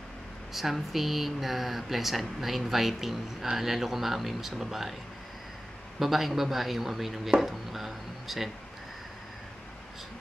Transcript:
Something na pleasant, na inviting, lalo kung maamoy mo sa babae. Babaeng babae yung amoy ng ganitong scent.